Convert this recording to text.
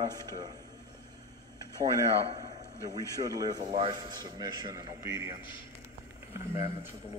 To point out that we should live a life of submission and obedience to the commandments of the Lord.